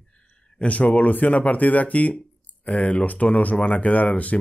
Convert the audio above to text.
En su evolución a partir de aquí, los tonos van a quedar.